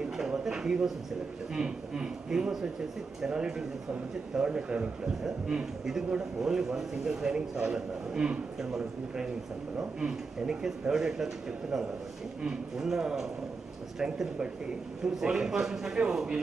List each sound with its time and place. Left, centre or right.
0.2 s a man's voice: centre
12.4 s a man's voice: centre